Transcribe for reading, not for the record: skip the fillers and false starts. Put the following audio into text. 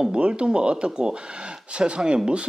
뭘 또 뭐 어떻고 세상에 무슨.